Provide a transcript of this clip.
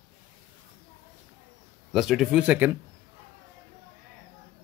Just wait a few seconds.